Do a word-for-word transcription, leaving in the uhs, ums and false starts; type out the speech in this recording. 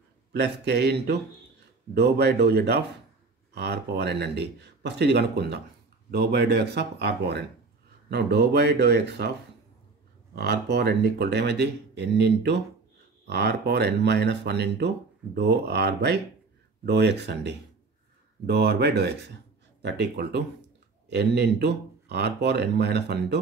plus k into do by do z of r power n అండి. First ఇది కనుక్కుందాం, do by do x of r power n. Now do by do x of r power n equal to ఏమైంది? N into r power n minus one into do r by do x అండి. Do r by do x, that equal to n into r power n minus one into.